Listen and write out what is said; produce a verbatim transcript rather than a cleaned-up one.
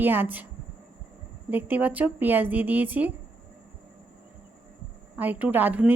পেঁয়াজ দেখতেই পাচ্ছ, পেঁয়াজ দিয়ে দিয়েছি। আর একটু রাঁধুনি।